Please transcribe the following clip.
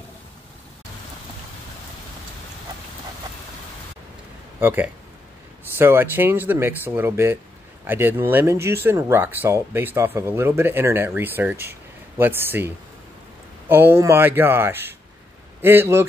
Okay, so I changed the mix a little bit. I did lemon juice and rock salt based off of a little bit of internet research. Let's see. Oh my gosh. It looks